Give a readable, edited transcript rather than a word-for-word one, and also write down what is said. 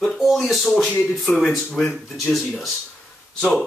But all the associated fluids with the jizziness. So,